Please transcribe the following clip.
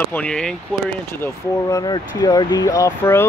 Up on your inquiry into the 4Runner TRD Offroad.